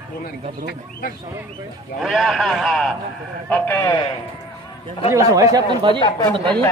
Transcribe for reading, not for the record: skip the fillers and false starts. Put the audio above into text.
Ya, oke. Haji langsung aja siap kan Pak Haji? Punten Pak Haji.